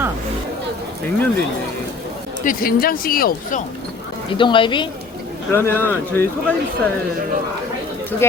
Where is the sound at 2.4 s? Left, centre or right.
Left.